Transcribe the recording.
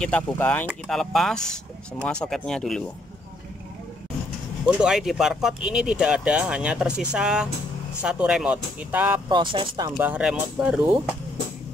Kita buka, kita lepas semua soketnya dulu. Untuk ID barcode ini tidak ada, hanya tersisa satu remote. Kita proses tambah remote baru.